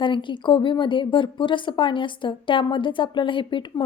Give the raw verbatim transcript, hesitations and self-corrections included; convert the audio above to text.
कारण की कोबीमध्ये भरपूर असं पाणी असतं, त्यामध्येच आपल्याला हे पीठ.